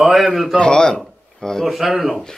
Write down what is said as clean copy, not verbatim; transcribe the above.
Hajem ili kao? Hajem. To šareno.